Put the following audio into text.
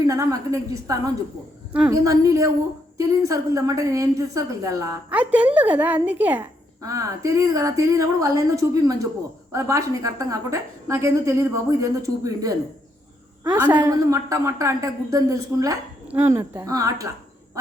మాకు నీకు ఇస్తాను అని చెప్పు. ఏందో అన్నీ లేవు, తెలియని సరుకులు తెమ్మంటే నేను ఏం తెలిసి సరుకులు తెల్లా? అది తెలియదు కదా, అందుకే. తెలియదు కదా, తెలియనప్పుడు వాళ్ళు ఏందో చూపించమని చెప్పు. వాళ్ళ భాష నీకు అర్థం కాకుంటే నాకేందో తెలియదు బాబు, ఇదేందో చూపిండి అని. అంతకుముందు మట్ట మట్ట అంటే గుడ్డని తెలుసుకునిలే. అవునత్త. అట్లా.